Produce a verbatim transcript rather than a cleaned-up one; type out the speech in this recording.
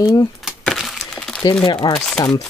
Then there are some